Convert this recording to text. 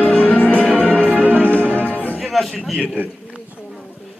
Дорогі наші діти,